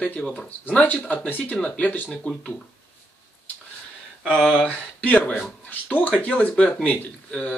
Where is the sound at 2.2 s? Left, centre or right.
Left.